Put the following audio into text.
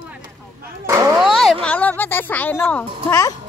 โอ้ย เหมารถมาแต่ไสเนาะ ฮะ